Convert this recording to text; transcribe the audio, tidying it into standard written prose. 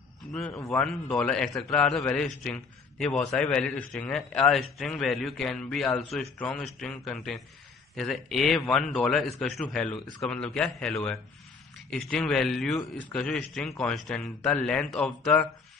$1 etcetera are the valid string. ये बहुत सारी वैलिड स्ट्रिंग है। A string value can be also strong string contain, जैसे a $1 equals to hello, इसका मतलब क्या है? हेलो है। String value equals to string constant. The length of the